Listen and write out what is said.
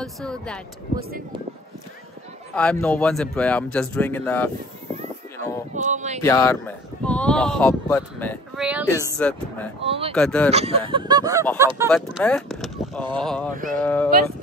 Also that Mohsin. I'm no one's employee. I'm just doing in a, you know, Oh my प्यार में, मोहब्बत में, Really? इज्जत में, Oh my कदर में, मोहब्बत में और।